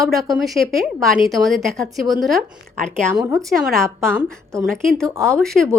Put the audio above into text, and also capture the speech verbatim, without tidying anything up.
সব রকমের শেপে বানিয়ে তোমাদের দেখাচ্ছি বন্ধুরা। আর কেমন হচ্ছে আমার আপ্পাম তোমরা কিন্তু অবশ্যই।